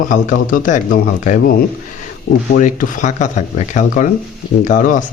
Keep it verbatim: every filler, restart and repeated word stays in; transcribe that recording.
হালকা হতে হতে একদম হালকা এবং উপরে একটু ফাঁকা থাকবে। খেয়াল করেন, গাঢ় আস্তে।